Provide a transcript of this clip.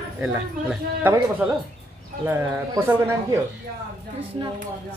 ए ल ल, तपाईँको पसल हो? ल, पसलको नाम के हो? कृष्ण।